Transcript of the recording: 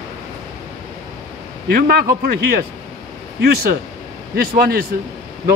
If Marco put here, user, this one is no.